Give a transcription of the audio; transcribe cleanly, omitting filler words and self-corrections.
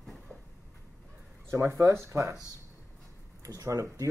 So my first class was trying to deal